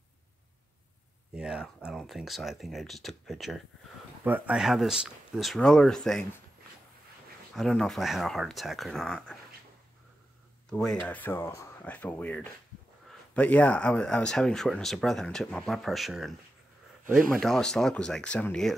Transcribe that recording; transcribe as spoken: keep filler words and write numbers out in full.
Yeah, I don't think so. I think I just took a picture. But I have this, this roller thing. I don't know if I had a heart attack or not. The way I feel, I feel weird. But yeah, I was, I was having shortness of breath, and I took my blood pressure, and I think my diastolic was like seventy-eight.